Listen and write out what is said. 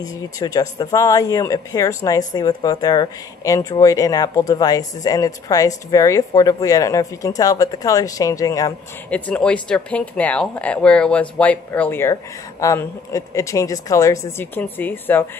Easy to adjust the volume. It pairs nicely with both our Android and Apple devices, and it's priced very affordably. I don't know if you can tell, but the color's changing. It's an oyster pink now, where it was white earlier. It changes colors, as you can see. So